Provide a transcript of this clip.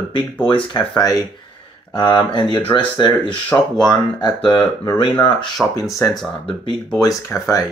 The Big Boys Cafe, and the address there is Shop 1 at the Marina Shopping Centre, the Big Boys Cafe.